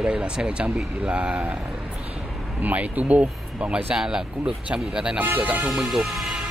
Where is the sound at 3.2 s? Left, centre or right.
Right.